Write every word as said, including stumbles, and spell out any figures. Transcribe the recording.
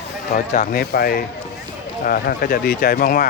ต่อจากนี้ไป อ่าท่านก็จะดีใจมากๆ